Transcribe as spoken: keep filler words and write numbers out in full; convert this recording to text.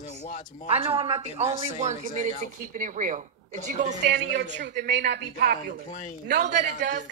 I know I'm not the only one committed to keeping it real. That you're gonna stand in your truth. It may not be popular. Know that it does.